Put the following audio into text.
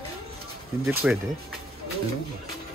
Hindi pwede. Ano?